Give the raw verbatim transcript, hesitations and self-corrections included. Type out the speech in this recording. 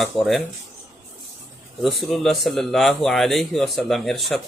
করেন, রসুলুল্লাহ সাল্লাল্লাহু আলাইহি ওয়াসাল্লাম এরশাদ।